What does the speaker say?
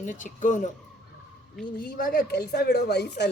ಇನ್ನು ಚಿಕ್ಕವನು ನೀನು, ಈವಾಗ ಕೆಲಸ ಬಿಡೋ ವಯಸ್ಸಲ್ಲ.